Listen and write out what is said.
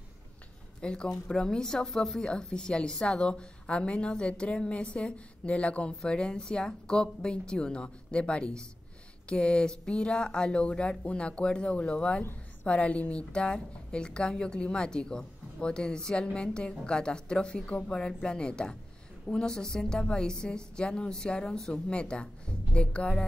El compromiso fue oficializado a menos de 3 meses de la conferencia COP21 de París, que aspira a lograr un acuerdo global para limitar el cambio climático, potencialmente catastrófico para el planeta. Unos 60 países ya anunciaron sus metas de cara.